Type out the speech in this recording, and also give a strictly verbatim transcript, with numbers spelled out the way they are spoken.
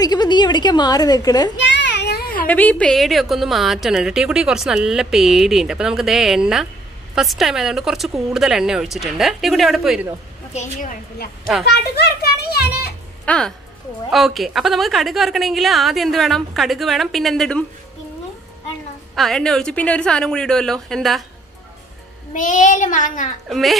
ഒഴിക്കുമ്പോ നീ എവിടേക്കാ മാറി നിൽക്കണേ? അപ്പൊ ഈ പേടിയൊക്കെ ഒന്ന് മാറ്റണം. ടീക്കുട്ടി കുറച്ച് നല്ല പേടിയുണ്ട്. അപ്പൊ നമുക്ക് ദേ എണ്ണ ഫസ്റ്റ് ടൈം ആയതുകൊണ്ട് കുറച്ച് കൂടുതൽ എണ്ണ ഒഴിച്ചിട്ടുണ്ട്. ടീക്കുട്ടി അവിടെ പോയിരുന്നോ? ആ ആ ഓക്കെ. അപ്പൊ നമുക്ക് കടുക് വറക്കണമെങ്കിൽ ആദ്യം എന്ത് വേണം? കടുക് വേണം. പിന്നെ എന്തിടും? ആ എണ്ണ ഒഴിച്ചു. പിന്നെ ഒരു സാധനം കൂടി ഇടുമല്ലോ, എന്താ? മേല് മാങ്ങ. മേ.